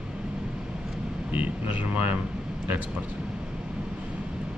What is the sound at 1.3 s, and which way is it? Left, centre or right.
Speech, right.